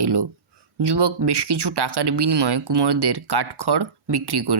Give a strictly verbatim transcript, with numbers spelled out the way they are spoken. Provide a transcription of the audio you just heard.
এলো। যুবক বেশ কিছু টাকার বিনিময়ে কুমোরদের কাঠখড় বিক্রি করে।